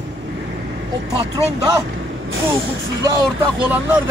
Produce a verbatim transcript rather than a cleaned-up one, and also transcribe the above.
O patron da bu hukuksuzluğa ortak olanlar da.